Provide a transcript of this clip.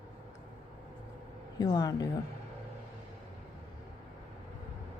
Yuvarlıyorum.